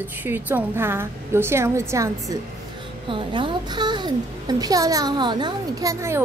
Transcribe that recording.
去种它，有些人会这样子，然后它很漂亮哈，然后你看它有。